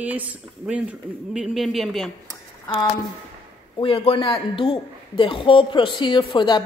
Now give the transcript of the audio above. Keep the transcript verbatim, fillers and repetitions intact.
Is bien, bien, bien, bien. Um, we are gonna do the whole procedure for that.